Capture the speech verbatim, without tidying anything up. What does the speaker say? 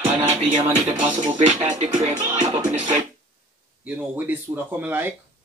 By nine p m I need a possible bitch at the crib. Hop up in the sleigh. You know, with this would have come like.